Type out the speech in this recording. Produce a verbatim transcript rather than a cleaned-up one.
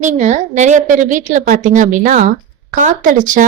நீங்க நிறைய பேர் வீட்டுல பாத்தீங்க அப்படின்னா காத்தடிச்சா.